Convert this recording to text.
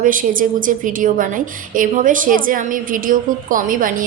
সেজে গুজে ভিডিও বানাই। এভাবে সেজে আমি ভিডিও খুব কমই বানিয়ে।